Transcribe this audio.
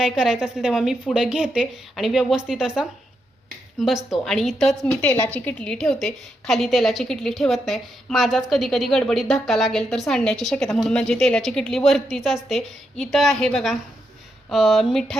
काय करायचं असेल तेव्हा मी पुढं घेते आणि व्यवस्थित असा बसतो. आणि इथंच मी तेलाची किटली ठेवते, खाली तेलाची किटली ठेवत नाही. माझाच कधी कधी गडबडीत धक्का लागेल तर सांडण्याची शक्यता, म्हणून म्हणजे तेलाची किटली वरतीच असते. इथं आहे बघा मिठा.